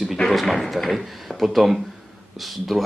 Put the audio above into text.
Byť rozmanitá. Hej. Potom druhá